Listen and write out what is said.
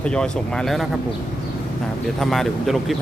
ทยอยส่งมาแล้วนะครับผม นะครับเดี๋ยวถ้ามาเดี๋ยวผมจะลงคลิป